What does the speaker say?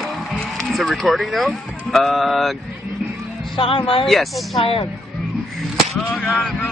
Is it recording now? Sean, why are you so tired?